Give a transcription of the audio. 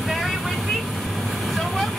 Very windy. So welcome.